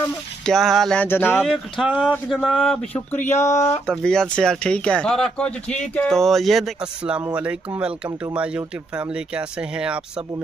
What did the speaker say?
क्या हाल है जनाब? ठीक ठाक जनाब, शुक्रिया। तबीयत से ठीक है? सारा कुछ ठीक है। तो ये अस्सलाम वालेकुम, welcome to my YouTube family। कैसे हैं आप सब?